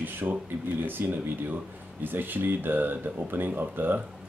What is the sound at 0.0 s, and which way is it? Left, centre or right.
Speech, right.